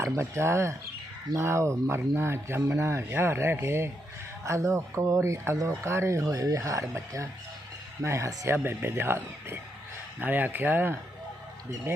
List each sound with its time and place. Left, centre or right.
0.0 s speech: right
10.2 s speech: right
11.9 s speech: right